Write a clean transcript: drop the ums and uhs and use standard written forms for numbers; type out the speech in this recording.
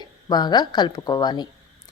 బాగా కలుపుకోవాలి.